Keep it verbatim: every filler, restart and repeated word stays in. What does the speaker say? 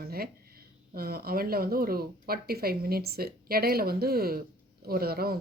நான் அவனில் வந்து ஒரு forty five minutes இடையில வந்து ஒரு தரம்.